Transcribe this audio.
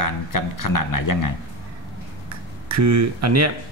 กันขนาดไหนยังไง คืออันเนี้ย